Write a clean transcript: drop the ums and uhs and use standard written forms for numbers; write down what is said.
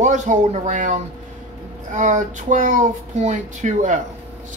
Was holding around 12.20.